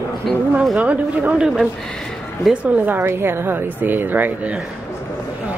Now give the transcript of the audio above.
You might gonna do what you're gonna do, but this one has already had a hole. You see it right there.